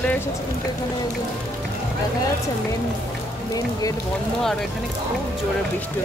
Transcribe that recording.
চলে এসেছে, কিন্তু এখানে দেখা যাচ্ছে main main gate বন্ধ, আর এখানে খুব জোরে বৃষ্টি।